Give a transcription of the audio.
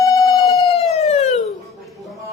(no speech)